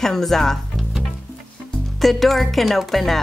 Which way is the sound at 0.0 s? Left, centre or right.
Centre.